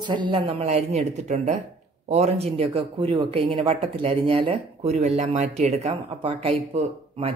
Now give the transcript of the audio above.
എല്ലാം നമ്മൾ അരിഞ്ഞെടുത്തിട്ടുണ്ട്. ഓറഞ്ചിന്റെയൊക്കെ കുരുവൊക്കെ ഇങ്ങനെ വട്ടത്തിൽ അരിഞ്ഞാൽ കുരുവെല്ലാം മാറ്റിയെടുക്കാം. അപ്പോൾ ആ കയ്പ്പ് മാറ്റി.